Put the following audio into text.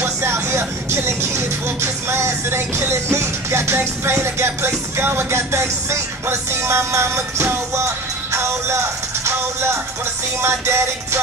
What's out here? Killing kids, well, kiss my ass, it ain't killing me. Got things to paint, I got places to go, I got things to see. Wanna see my mama grow up, hold up, hold up. Wanna see my daddy grow.